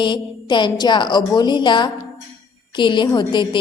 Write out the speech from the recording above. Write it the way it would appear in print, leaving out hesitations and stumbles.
त्यांच्या अबोलीला केले होते ते.